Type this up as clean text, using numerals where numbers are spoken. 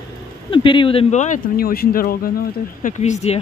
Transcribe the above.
Ну, периодами бывает, там не очень дорога, но это как везде.